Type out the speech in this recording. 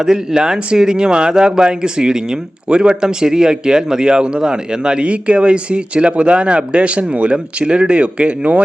അതിൽ land സീഡിങ്ങും Aadhaar bank സീഡിങ്ങും ഒരു വട്ടം ശരിയാക്കിയാൽ മതിയാകുന്നതാണ്. എന്നാൽ eKYC ചില പ്രധാന അപ്ഡേഷൻ മൂലം ചിലരുടെയൊക്കെ നോ